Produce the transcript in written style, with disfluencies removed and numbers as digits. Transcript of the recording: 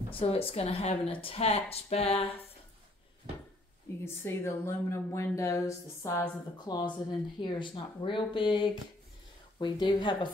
So it's going to have an attached bath. You can see the aluminum windows. The size of the closet in here is not real big. We do have a